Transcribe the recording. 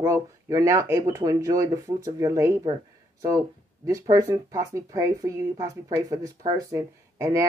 You're now able to enjoy the fruits of your labor. So this person possibly prayed for you, you possibly pray for this person, and now